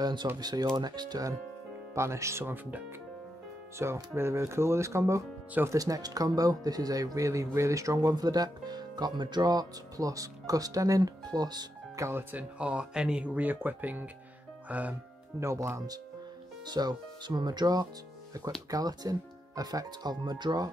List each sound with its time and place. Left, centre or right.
0.0 s speech: right
2.0 s speech: right
2.5 s speech: right
3.7 s speech: right
12.0 s speech: right
15.4 s speech: right
16.6 s speech: right